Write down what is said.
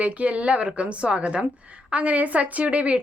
എല്ലാവർക്കും സ്വാഗതം. അങ്ങനെ സച്ചിയുടെ